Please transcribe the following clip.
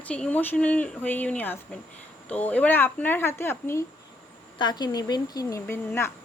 Emotional হয়েই উনি আসবেন। তো এবারে আপনার হাতে, আপনি তাকে নেবেন কি নেবেন না।